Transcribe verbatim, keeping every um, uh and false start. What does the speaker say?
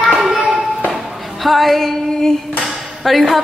Hi. Are you happy?